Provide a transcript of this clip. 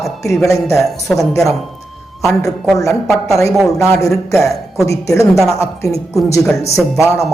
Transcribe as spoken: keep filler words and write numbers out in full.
தியாகத்தில் விளைந்த சுதந்திரம். அன்று கொல்லன் பட்டறை போல் நாடிருக்க கொதித்தெழுந்தன அக்கினி குஞ்சுகள் செவ்வான.